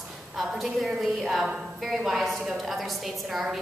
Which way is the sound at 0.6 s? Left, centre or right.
Centre.